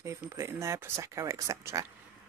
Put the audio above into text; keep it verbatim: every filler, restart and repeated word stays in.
Even put it in there, Prosecco, et cetera.